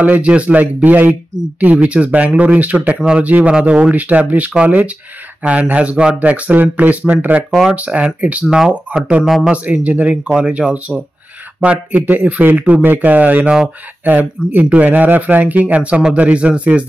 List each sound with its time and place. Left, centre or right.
0.0 s speech: centre